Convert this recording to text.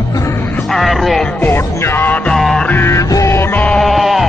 Rumputnya dari gunung.